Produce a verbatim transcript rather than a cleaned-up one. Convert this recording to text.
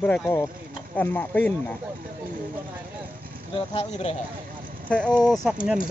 Brei ko ăn mă pin nè. Thẻ ô xác nhận.